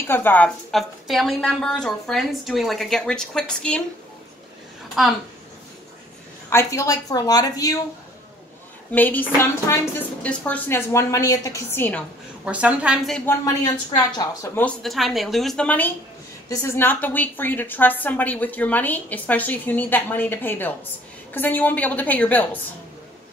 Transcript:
Of family members or friends doing like a get-rich-quick scheme. I feel like for a lot of you, maybe sometimes this person has won money at the casino, or sometimes they've won money on scratch-offs, but most of the time they lose the money. This is not the week for you to trust somebody with your money, especially if you need that money to pay bills, because then you won't be able to pay your bills.